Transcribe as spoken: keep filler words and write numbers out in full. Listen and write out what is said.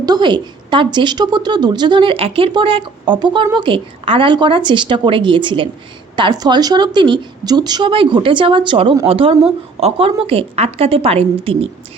হয়ে তার জ্যেষ্ঠ পুত্র দুর্যোধনের একের পর এক অপকর্মকে আড়াল করার চেষ্টা করে গিয়েছিলেন। তার ফলস্বরূপ তিনি জূতসভায় ঘটে যাওয়া চরম অধর্ম অকর্মকে আটকাতে পারেননি তিনি।